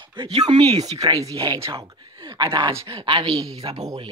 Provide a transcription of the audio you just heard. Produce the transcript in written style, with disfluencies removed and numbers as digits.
You miss, you crazy hedgehog. I dodge these bullets.